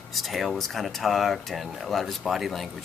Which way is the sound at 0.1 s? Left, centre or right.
Centre.